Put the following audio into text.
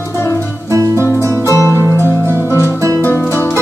(no speech)